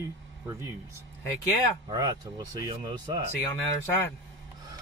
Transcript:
Reviews. Heck yeah. All right, so we'll see you on the other side. See you on the other side.